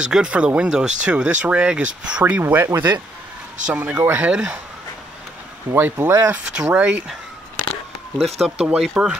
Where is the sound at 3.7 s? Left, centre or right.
Right.